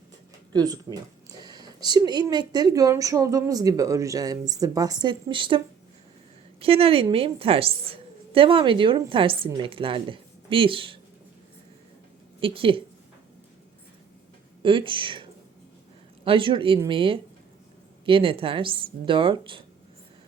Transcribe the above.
Gözükmüyor. Şimdi ilmekleri görmüş olduğumuz gibi öreceğimizi bahsetmiştim. Kenar ilmeğim ters. Devam ediyorum ters ilmeklerle. 1, 2, 3, ajur ilmeği gene ters, 4,